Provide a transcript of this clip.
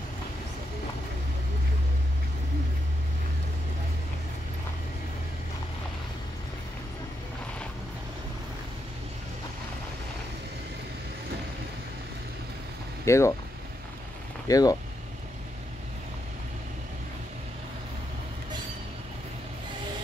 Diego. Diego.